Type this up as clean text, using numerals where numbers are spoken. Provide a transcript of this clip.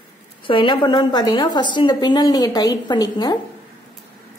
So என்ன பண்ணுறோன்னு பார்த்தீங்கன்னா, ஃபர்ஸ்ட் இந்த பின்னல் நீங்கள் டைட் பண்ணிக்கங்க.